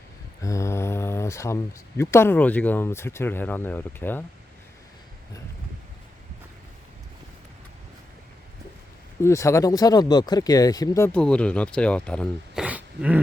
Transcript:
3, 6단으로 지금 설치를 해놨네요. 이렇게. 사과 농사는 뭐 그렇게 힘든 부분은 없어요. 다른.